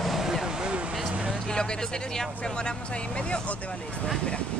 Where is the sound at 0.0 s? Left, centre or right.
Centre.